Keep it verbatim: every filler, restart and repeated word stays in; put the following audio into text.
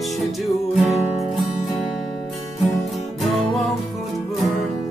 You do it. No one put words.